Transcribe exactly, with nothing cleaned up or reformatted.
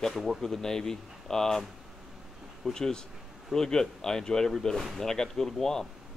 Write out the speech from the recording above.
Got to work with the Navy, um, which was really good. I enjoyed every bit of it. And then I got to go to Guam.